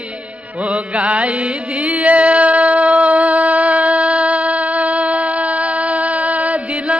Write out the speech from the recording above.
ओ गाइदिए। दिल।